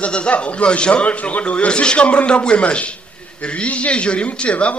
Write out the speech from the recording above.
Zaza zaho. Lwaja. Risishika mronda bwe maji. Rije ijo rimtre vavo